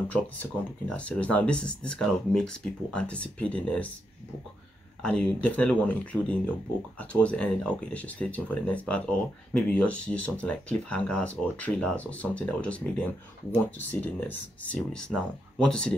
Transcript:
Drop the second book in that series. Now this kind of makes people anticipate the next book, and you definitely want to include it in your book towards the end. Okay, they should stay tuned for the next part, or maybe you just use something like cliffhangers or trailers or something that will just make them want to see the next series. Now, want to see the